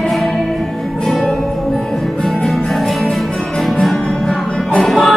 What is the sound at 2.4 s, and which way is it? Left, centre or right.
Music, centre.